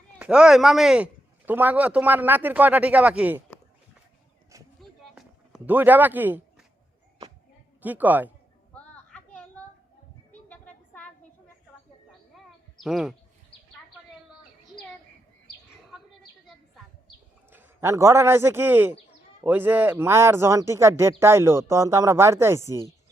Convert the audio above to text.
ওই মামি, তোমার নাতির কয়টা টিকা বাকি? দুইটা বাকি। কি কয়? হুম। এখন ঘটনা হয়েছে কি, ওই যে মায়ার যখন টিকার ডেটটা আইলো তখন তো আমরা বাড়িতে আইছি।